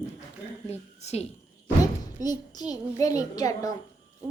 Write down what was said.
Lychee. ഇത് lychee, ഇത് lychee കേട്ടോ.